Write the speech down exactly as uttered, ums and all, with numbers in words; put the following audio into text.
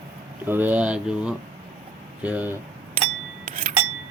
હવે આ જુઓ જે.